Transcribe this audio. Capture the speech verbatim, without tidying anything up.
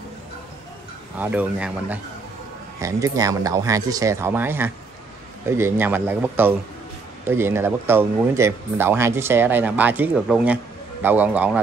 Ở đường nhà mình đây, hẻm trước nhà mình đậu hai chiếc xe thoải mái ha. Đối diện nhà mình là cái bức tường, đối diện này là bức tường luôn anh chị. Mình đậu hai chiếc xe ở đây là ba chiếc được luôn nha, đậu gọn gọn là.